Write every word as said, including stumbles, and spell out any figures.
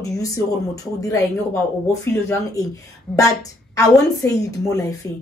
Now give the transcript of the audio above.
Do you see gore motho go dira eng goba o bofile jwang eng? But I won't say it mo lifeng.